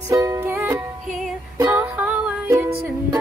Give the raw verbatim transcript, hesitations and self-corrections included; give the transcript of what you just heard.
Can heal. Oh, how are you tonight?